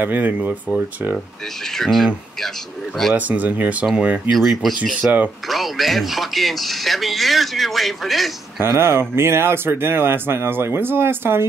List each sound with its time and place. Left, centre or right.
0.0 s speech: right
1.8 s speech: centre
3.2 s speech: right
4.3 s speech: centre
5.0 s speech: centre
5.5 s speech: centre
8.6 s speech: right